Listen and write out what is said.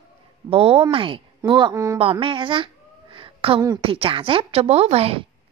Bố mày ngượng bỏ mẹ ra, không thì trả dép cho bố về.